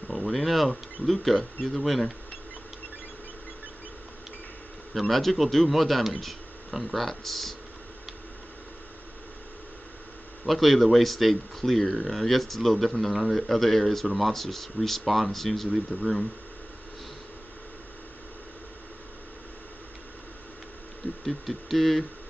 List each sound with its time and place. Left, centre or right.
0.1 s insect: centre
1.0 s speech: centre
4.9 s speech: centre
10.4 s speech: centre
15.9 s speech: right
21.3 s speech: centre